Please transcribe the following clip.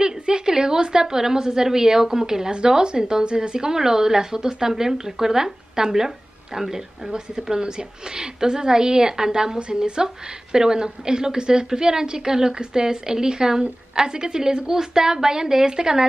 Si es que les gusta, podremos hacer video como que las dos. Entonces, así como las fotos Tumblr, ¿recuerdan? Tumblr, algo así se pronuncia. Entonces ahí andamos en eso. Pero bueno, es lo que ustedes prefieran, chicas, lo que ustedes elijan. Así que si les gusta, vayan de este canal.